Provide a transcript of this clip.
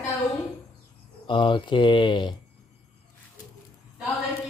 โอเค เจ้าเล่น